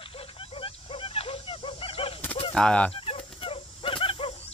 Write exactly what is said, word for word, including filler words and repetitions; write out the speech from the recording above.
À, à.